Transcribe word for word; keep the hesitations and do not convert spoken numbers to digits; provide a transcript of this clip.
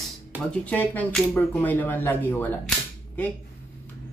Mag-check ng chamber kung may laman lagi o wala. Okay?